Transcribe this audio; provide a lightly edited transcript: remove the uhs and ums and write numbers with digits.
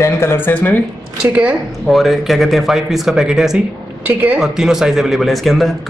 10 colours है इसमें भी। ठीक है। और क्या कहते हैं, 5 पीस का पैकेट है ऐसी। ठीक है। और तीनों साइज अवेलेबल है इसके अंदर।